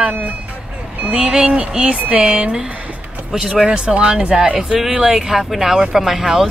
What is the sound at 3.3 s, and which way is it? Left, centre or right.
Speech, centre.